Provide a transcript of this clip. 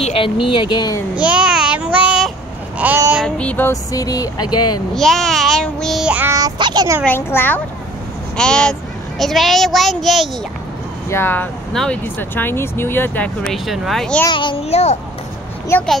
And me again. Yeah, and we're at VivoCity again. Yeah, and we are stuck in the rain cloud. And it's very windy. Yeah, now it is a Chinese New Year decoration, right? Yeah, and look at